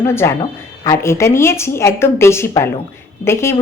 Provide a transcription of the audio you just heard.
জানো। আর এটা নিয়েছি একদম দেশি পালং, দেখেই।